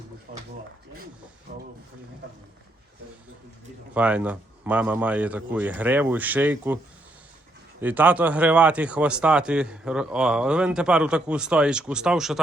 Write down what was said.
Файно. Мама має таку і гриву, і шийку. І тато гриватий, хвостатий. О, він тепер у таку стоїчку став, що.